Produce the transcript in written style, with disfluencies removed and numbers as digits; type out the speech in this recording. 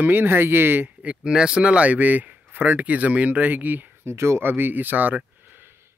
ज़मीन है ये एक national highway front की ज़मीन रहेगी, जो अभी हिसार।